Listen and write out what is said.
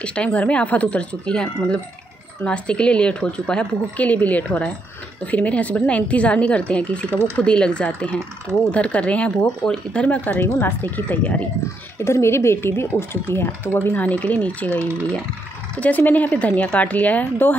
इस टाइम घर में आफत उतर चुकी है, मतलब नाश्ते के लिए लेट हो चुका है, भोग के लिए भी लेट हो रहा है। तो फिर मेरे हस्बैंड ना इंतज़ार नहीं करते हैं किसी का, वो खुद ही लग जाते हैं। तो वो उधर कर रहे हैं भोग और इधर मैं कर रही हूँ नाश्ते की तैयारी। इधर मेरी बेटी भी उठ चुकी है, तो वो अभी नहाने के लिए नीचे गई हुई है। तो जैसे मैंने यहाँ पे धनिया काट लिया है, दो।